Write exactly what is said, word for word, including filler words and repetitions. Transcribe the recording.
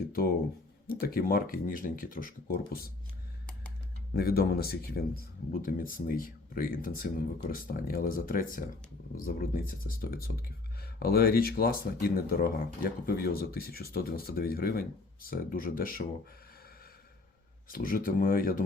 То, ну, такий маркий, ніжненький трошки корпус. Невідомо, наскільки він буде міцний при інтенсивному використанні, але затреться, забрудниться це сто відсотків. Але річ класна і недорога. Я купив його за тисячу сто дев'яносто дев'ять гривень. Це дуже дешево. Служитиме, я думаю,